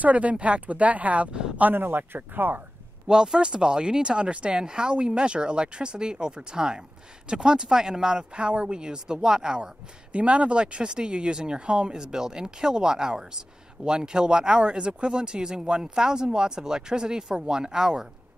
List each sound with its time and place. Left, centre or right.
0.0 s speech: right
1.6 s speech: right
3.1 s speech: centre
10.1 s speech: right; by 18.0 s centre